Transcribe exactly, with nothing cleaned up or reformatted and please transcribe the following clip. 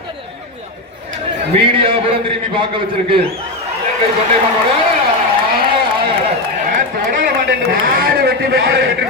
Media புறம் திரும்பி பார்க்க வச்சிருக்கு. இலங்கை தொண்டைமான் மாடு. தொடர மாட்டேன். மாடு வெற்றி பெற்றது. வெற்றி.